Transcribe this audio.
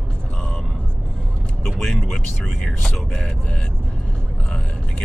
The wind whips through here so bad that it